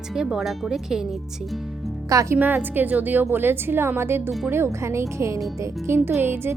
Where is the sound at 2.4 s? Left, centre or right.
Right.